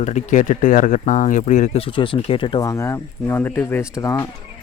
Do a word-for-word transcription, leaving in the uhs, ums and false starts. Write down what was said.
Already கேட்டுட்டு யாருக்கிட்டனா அங்கே எப்படி இருக்குது சுச்சுவேஷன் கேட்டுட்டு வாங்க. இங்கே வந்துட்டு வேஸ்ட்டு தான்.